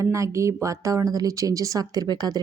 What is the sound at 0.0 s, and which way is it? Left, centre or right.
Speech, right.